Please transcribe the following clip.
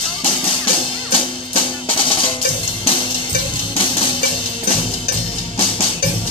(no speech)